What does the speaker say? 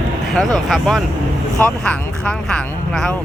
แล้วส่วนคาร์บอนครอบถังข้างถังนะครับผม